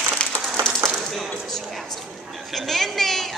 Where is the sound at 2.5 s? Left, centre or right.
Centre.